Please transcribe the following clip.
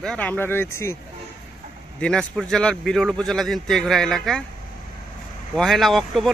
আর আমরা রয়েছি দিনাজপুর জেলার বিরল উপজেলাধীন তেঘরা এলাকা। 1 অক্টোবর।